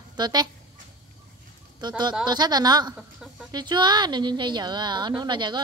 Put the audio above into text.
Tuav tes. Tuav sab tom no. Tsuag tsuag, nws ntshai yawm, hnub no cas koj.